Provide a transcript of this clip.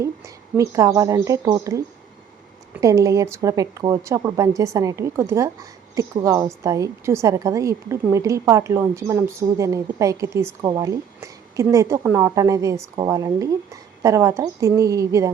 మీకు కావాలంటే total 10 layers కూడా పెట్టుకోవచ్చు. అప్పుడు బంచెస్ అనేటివి కొద్దిగా తిక్కుగా వస్తాయి. చూసారు కదా, ఇప్పుడు మిడిల్ పార్ట్లోంచి మనం సూది అనేది పైకి తీసుకోవాలి. కింద అయితే ఒక నాట్ అనేది వేసుకోవాలండి. తర్వాత దీన్ని ఈ విధంగా.